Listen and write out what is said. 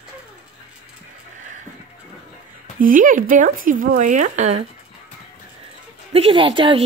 You're a bouncy boy, huh? Look at that doggy.